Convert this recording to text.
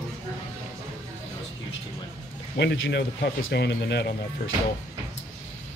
It was a huge team win. When did you know the puck was going in the net on that first goal?